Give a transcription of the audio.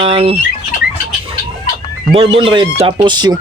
Bourbon Red, tapos yung